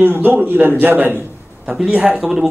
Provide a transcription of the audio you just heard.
Inzur ilal jabali, tapi lihat kepada